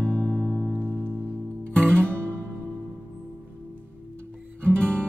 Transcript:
(no speech)